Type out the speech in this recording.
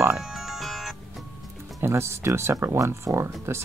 And let's do a separate one for the